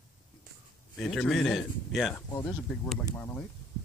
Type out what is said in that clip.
Intermittent. Yeah. Well, there's a big word like marmalade.